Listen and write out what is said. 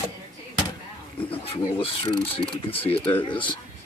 Let's roll this through and see if we can see it. There it is.